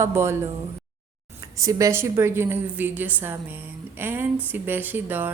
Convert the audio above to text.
Bolo. Si Beshi Bird yung nag-video sa amin. And si Beshi Dar.